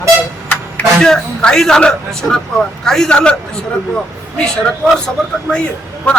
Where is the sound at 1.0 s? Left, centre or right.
Centre.